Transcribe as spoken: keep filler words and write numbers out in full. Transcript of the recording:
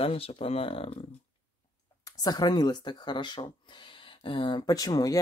Чтобы она сохранилась так хорошо. Почему? Я